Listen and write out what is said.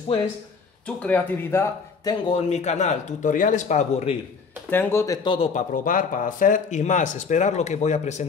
Después, tu creatividad, tengo en mi canal tutoriales para aburrir. Tengo de todo para probar, para hacer y más. Esperar lo que voy a presentar.